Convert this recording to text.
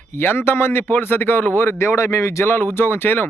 ఎంతమంది పోలీసు అధికారులు ఓరి దేవుడా మేము ఈ జిల్లాలో ఉద్యోగం చేయలేం.